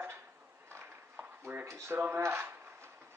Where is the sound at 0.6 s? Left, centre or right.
Right.